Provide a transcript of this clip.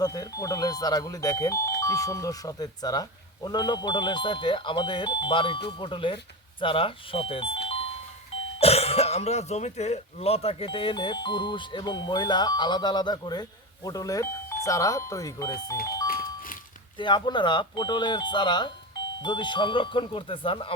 জাতের পটলের চারাগুলি দেখেন কি সুন্দর সতেজ চারা। অন্যান্য পটলের চাইতে আমাদের বাড়ি টু পটলের চারা সতেজ। আমরা জমিতে লতা কেটে এনে পুরুষ এবং মহিলা আলাদা আলাদা করে পটলের চারা তৈরি করেছি। তো আপনারা পটলের চারা যদি সংরক্ষণ করতে চান।